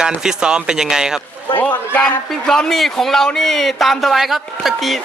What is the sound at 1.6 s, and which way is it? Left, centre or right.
Speech, left.